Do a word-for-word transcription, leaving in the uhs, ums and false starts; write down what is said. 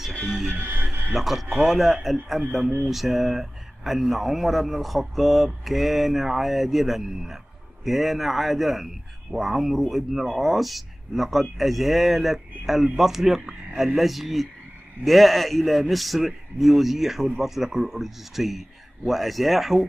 المسيحيين. لقد قال الأنبا موسى أن عمر بن الخطاب كان عادلا كان عادلا وعمرو بن العاص لقد أزالت البطرق الذي جاء إلى مصر ليزيح البطرك الأرثوذكسي وأزاحه.